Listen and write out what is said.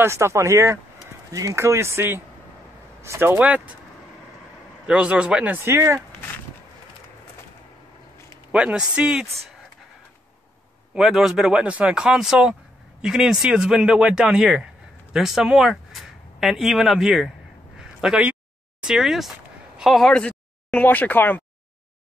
Stuff on here, you can clearly see, still wet. There was wetness here, wet in the seats, wet, there was a bit of wetness on the console. You can even see it's been a bit wet down here. There's some more, and even up here. Like, are you serious? How hard is it to wash a car?